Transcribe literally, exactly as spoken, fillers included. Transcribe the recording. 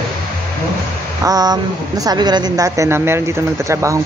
Um, nasabi ko na din dati na meron dito nagtatrabahong.